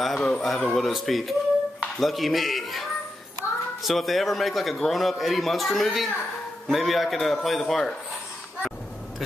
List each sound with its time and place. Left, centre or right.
0.0 s a man's voice: centre